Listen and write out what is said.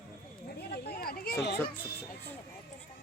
ಸ್ವಲ್ಪ ಸ್ವಲ್ಪ ಸ್ವಲ್ಪ.